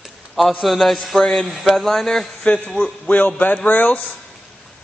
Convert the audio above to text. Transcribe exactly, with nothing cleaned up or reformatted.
Also a nice spray and bed liner, fifth wheel bed rails.